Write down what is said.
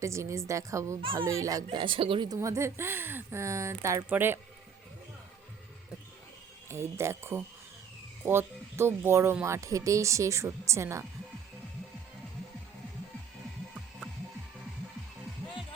জিনিস দেখাবো, ভালোই লাগবে আশা করি তোমাদের। তারপরে এই দেখো কত বড় মাঠ, হেঁটেই শেষ হচ্ছে না।